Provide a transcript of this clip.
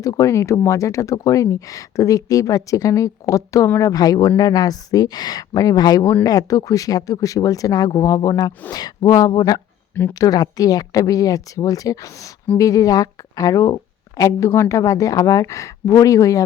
তো করে নি, একটু মজাটা তো করে নি। তো দেখতেই পাচ্ছি এখানে কত আমরা ভাই বোনরা নাচছি, মানে ভাই বোনরা এত খুশি এত খুশি, বলছে না ঘুমাবো না ঘুমাবো না। তো রাত্রি 1টা বেজে যাচ্ছে, বলছে বেজে যাক, আরও 1-2 ঘন্টা বাদে আবার ভোরই হয়ে যাবে।